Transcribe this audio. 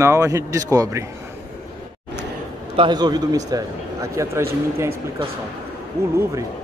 A gente descobre. Tá resolvido o mistério. Aqui atrás de mim tem a explicação. O Louvre